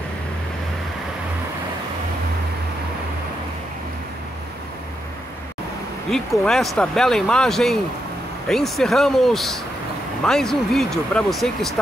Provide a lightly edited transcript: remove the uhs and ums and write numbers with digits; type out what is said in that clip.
E com esta bela imagem, encerramos mais um vídeo para você que está